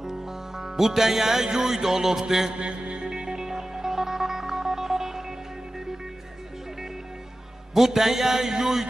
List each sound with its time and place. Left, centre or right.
0.0 s music: centre
2.6 s music: right
3.2 s music: centre
7.7 s a man's voice: centre